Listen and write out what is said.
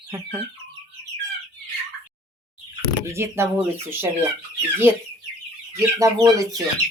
Ідіть на вулицю ще ви. Ідіть. Ідіть на вулицю.